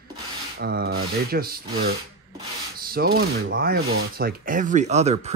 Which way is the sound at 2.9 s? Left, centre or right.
Right.